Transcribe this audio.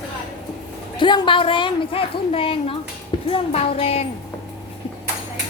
เครื่องเบาแรงไม่ใช่ทุ่นแรงเนาะเครื่องเบาแรง